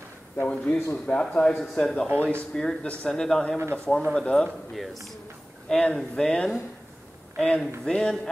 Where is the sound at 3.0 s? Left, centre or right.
Centre.